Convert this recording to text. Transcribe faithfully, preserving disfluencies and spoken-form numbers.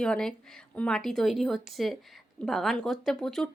অনেক মাটি তৈরি হচ্ছে। বাগান করতে প্রচুর।